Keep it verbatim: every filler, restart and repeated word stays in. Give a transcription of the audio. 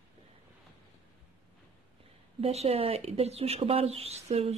باش درت زوج كبار زوج.